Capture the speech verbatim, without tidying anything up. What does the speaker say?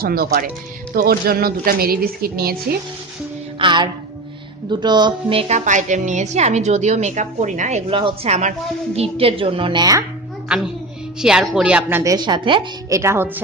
পছন্দ করে, তো ওর জন্য দুটো মেরি বিস্কিট নিয়েছি আর দুটো মেকআপ আইটেম নিয়েছি। আমি যদিও মেকআপ করি না, এগুলো হচ্ছে আমার গিফটের জন্য নেয়া, আমি শেয়ার করি আপনাদের সাথে। এটা হচ্ছে।